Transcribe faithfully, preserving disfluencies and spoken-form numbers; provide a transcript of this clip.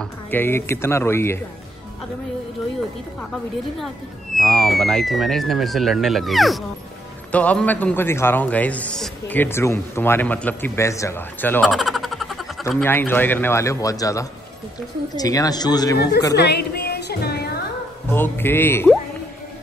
क्या ये कितना रोई है। अगर मैं रोई होती तो पापा वीडियो नहीं बनाते। हाँ बनाई थी मैंने, इसने मेरे से लड़ने लग गई थी। तो अब मैं तुमको दिखा रहा हूँ guys kids room, तुम्हारे मतलब की बेस्ट जगह। चलो आओ, तुम यहाँ एंजॉय करने वाले हो बहुत ज़्यादा, ठीक है ना। शूज़ रिमूव कर दो। ओके।